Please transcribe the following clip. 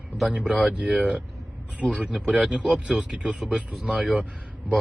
В даній бригаді служать непорядні хлопці, оскільки особисто знаю.